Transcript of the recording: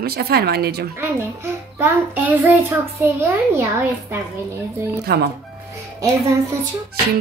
Efendim anneciğim. Anne, ben Elsa'yı çok seviyorum ya, o yüzden böyle Elsa'yı. Tamam. Elsa'nın saçı. Şimdi.